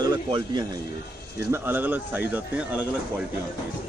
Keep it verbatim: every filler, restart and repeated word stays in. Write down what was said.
अलग क्वालिटियाँ हैं ये, इसमें अलग अलग साइज आते हैं, अलग अलग क्वालिटियाँ आती हैं।